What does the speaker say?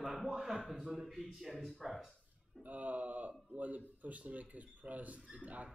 What happens when the PTM is pressed? When the push to make is pressed, it acts.